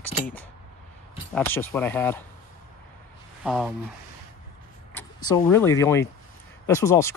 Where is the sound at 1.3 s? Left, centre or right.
Centre.